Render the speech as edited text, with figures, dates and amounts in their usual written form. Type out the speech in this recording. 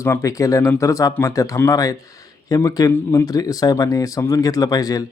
माफी केल्यानंतरच आत्महत्या थांबणार आहेत, हे मुख्यमंत्री साहेबांनी समजून घेतलं पाहिजे.